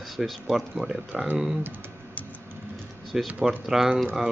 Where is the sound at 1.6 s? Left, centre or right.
Right.